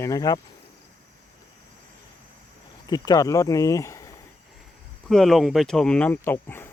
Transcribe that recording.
นะครับ จุดจอดรถนี้ เพื่อลงไปชมน้ำตก